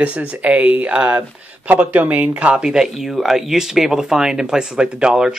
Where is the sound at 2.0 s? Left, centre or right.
Right.